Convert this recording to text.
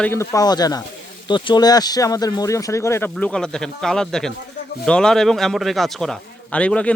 কিন্তু পাওয়া যায় না। তো চলে আসছে আমাদের মরিয়ম শাড়ি করে। এটা ব্লু কালার দেখেন, কালার দেখেন, ডলার এবং এমব্রয়ডারি কাজ করা। আর এগুলো কিন্তু।